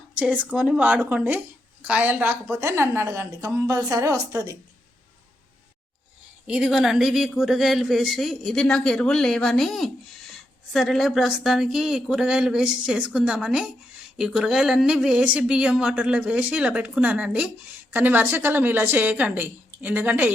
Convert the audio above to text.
చేసుకొని వాడుకోండి. కాయలు రాకపోతే నన్ను అడగండి, కంపల్సరీ వస్తుంది. ఇదిగోనండి, ఇవి కూరగాయలు వేసి, ఇది నాకు ఎరువులు లేవని సరేలే ప్రస్తుతానికి కూరగాయలు వేసి చేసుకుందామని ఈ కూరగాయలన్నీ వేసి బియ్యం వాటర్లో వేసి ఇలా పెట్టుకున్నానండి. కానీ వర్షాకాలం ఇలా చేయకండి, ఎందుకంటే.